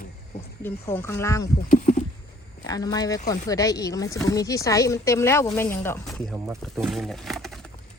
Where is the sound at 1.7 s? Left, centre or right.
Left.